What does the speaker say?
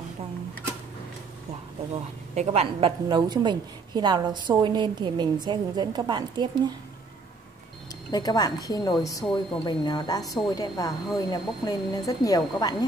Đang được rồi. Đây các bạn bật nấu cho mình. Khi nào nó sôi lên thì mình sẽ hướng dẫn các bạn tiếp nhé. Đây các bạn, khi nồi sôi của mình nó đã sôi đấy và hơi nó bốc lên rất nhiều các bạn nhé.